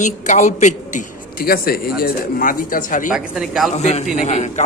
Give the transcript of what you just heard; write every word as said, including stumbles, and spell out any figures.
কালপেট্টি, ঠিক আছে? এই যে আচ্ছা। মাদিটা ছাড়ি। পাকিস্তানি কালপেট্টি নাকি? হ্যাঁ।